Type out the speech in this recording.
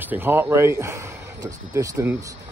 Heart rate, that's the distance.